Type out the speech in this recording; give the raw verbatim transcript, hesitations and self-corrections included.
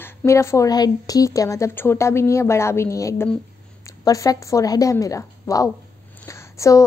मेरा फोरहेड ठीक है, मतलब छोटा भी नहीं है, बड़ा भी नहीं है, एकदम परफेक्ट फोरहेड है मेरा। वाओ। सो।